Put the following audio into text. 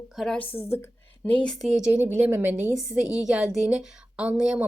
Kararsızlık, ne isteyeceğini bilememe, neyin size iyi geldiğini anlayamama.